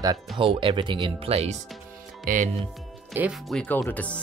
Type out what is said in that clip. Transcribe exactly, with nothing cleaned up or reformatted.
that hold everything in place. And if we go to the